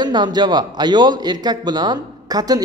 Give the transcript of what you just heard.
Namjava ayol erkak bilan, kadın.